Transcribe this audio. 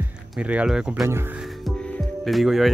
Mi regalo de cumpleaños. Le digo yo a ella.